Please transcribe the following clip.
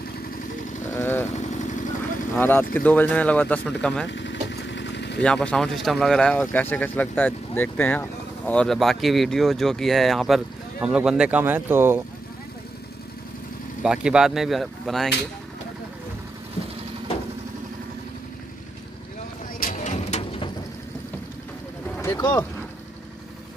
हाँ, रात के 2 बजने में लगभग 10 मिनट कम है। तो यहाँ पर साउंड सिस्टम लग रहा है और कैसे कैसे लगता है देखते हैं। और बाकी वीडियो जो कि है यहाँ पर हम लोग बंदे कम हैं तो बाकी बाद में भी बनाएंगे। देखो।